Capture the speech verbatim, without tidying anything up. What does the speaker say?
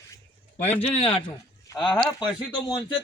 ભાઈ છે ને આટલું. હા હા, પછી તો મોનશે.